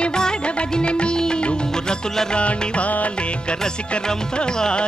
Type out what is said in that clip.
వాడవదినని. నువ్వు రతుల రాణివా లేక రసిక రంభవా.